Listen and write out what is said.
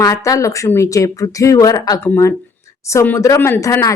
माता लक्ष्मीचे पृथ्वीवर आगमन. समुद्रमंथनाच्या.